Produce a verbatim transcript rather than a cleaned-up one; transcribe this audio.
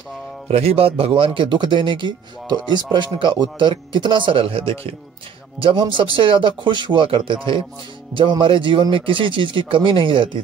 रही बात भगवान के दुख देने की, तो इस प्रश्न का उत्तर कितना सरल है। देखिए, जब हम सबसे ज्यादा खुश हुआ करते थे, जब हमारे जीवन में किसी चीज की कमी नहीं रहती।